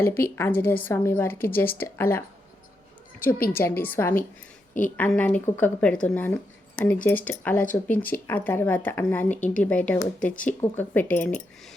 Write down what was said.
కలిపి ఆంజనేయ స్వామి వారికి జస్ట్ అలా చూపించండి. స్వామి, ఈ అన్నాన్ని కుక్కకు పెడుతున్నాను అని జస్ట్ అలా చూపించి ఆ తర్వాత అన్నాన్ని ఇంటి బయట తెచ్చి కుక్కకు పెట్టేయండి.